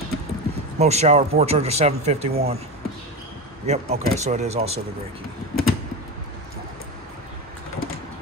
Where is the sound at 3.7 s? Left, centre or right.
Centre.